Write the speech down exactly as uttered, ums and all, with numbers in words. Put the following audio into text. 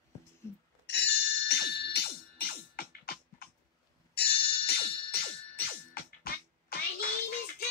My name is.